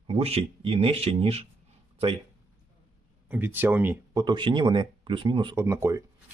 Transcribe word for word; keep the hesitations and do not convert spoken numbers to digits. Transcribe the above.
Вужчий і нижчий, ніж цей від Xiaomi. По товщині вони плюс-мінус однакові.